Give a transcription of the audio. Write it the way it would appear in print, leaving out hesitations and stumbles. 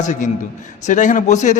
আছে কিন্তু সেটা এখানে বসিয়ে।